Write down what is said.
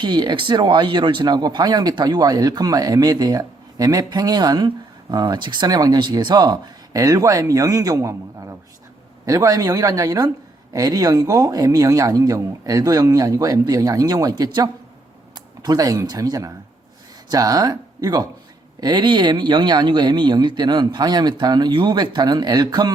X0, Y0를 지나고 방향 벡터 U와 L, M에 대해 M에 평행한 직선의 방정식에서 L과 M이 0인 경우 한번 알아봅시다. L과 M이 0이란 이야기는 L이 0이고 M이 0이 아닌 경우, L도 0이 아니고 M도 0이 아닌 경우가 있겠죠? 둘 다 0이면 점이잖아. 자, 이거 L이 0이 아니고 M이 0일 때는 방향 벡터는 U 벡터는 L,